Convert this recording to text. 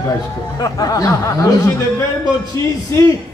Vasco. Voce del verbo ci si.